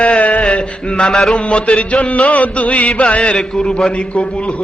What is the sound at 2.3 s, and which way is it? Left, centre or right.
A man's voice, left.